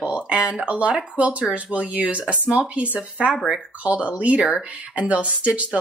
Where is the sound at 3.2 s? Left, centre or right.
Centre.